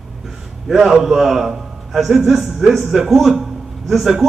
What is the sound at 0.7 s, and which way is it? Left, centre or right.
A man's voice, centre.